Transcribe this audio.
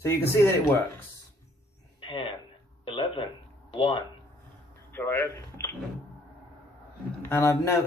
So you can see that it works. 10, 11, 1. Go ahead. And I've no